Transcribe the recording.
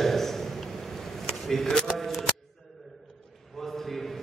Відкриваючи для себе гострі.